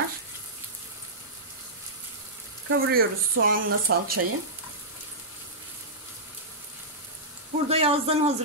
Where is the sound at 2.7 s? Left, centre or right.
Right.